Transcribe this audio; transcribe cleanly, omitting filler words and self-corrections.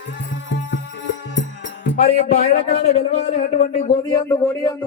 మరి బాయిల కాడ వెలవాలి అటువంటి గోది అందు గొడి అందు.